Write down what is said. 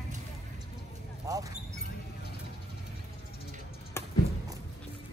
1.